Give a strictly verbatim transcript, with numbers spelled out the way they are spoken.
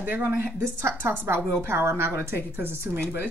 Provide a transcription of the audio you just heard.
They're gonna, this t- talks about willpower. I'm not gonna take it 'cause it's too many, but it